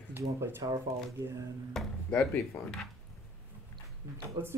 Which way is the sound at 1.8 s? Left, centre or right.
Centre.